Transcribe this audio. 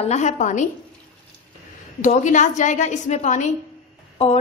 डालना है पानी, 2 गिलास जाएगा इसमें पानी। और।